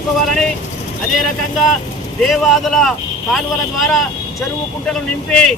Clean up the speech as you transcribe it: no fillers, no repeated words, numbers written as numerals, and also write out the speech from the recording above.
అదే రకంగా దేవాదుల కాలువల ద్వారా చెరువు కుంటలు నింపి.